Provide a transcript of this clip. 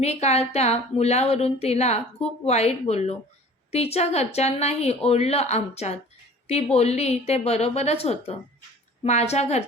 मी काल त्या मुलावरून तिला खूप वाईट बोललो. तिच्या घरच्यांनाही ओढलं आमच्यात. ती बोलली ते बरोबरच होतं. माझ्या.